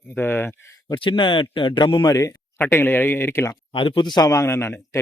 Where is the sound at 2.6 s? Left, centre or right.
Left.